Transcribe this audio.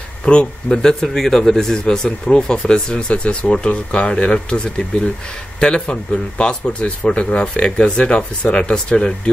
Proof, death certificate of the deceased person, proof of residence such as voter card, electricity bill, telephone bill, passport size photograph, a gazette officer attested a due.